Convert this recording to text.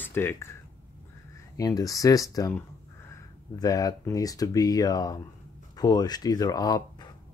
Stick in the system that needs to be pushed either up.